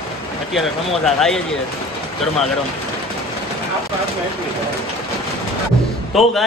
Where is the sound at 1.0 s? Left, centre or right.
Centre.